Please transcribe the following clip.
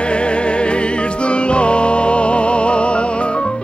Praise the Lord.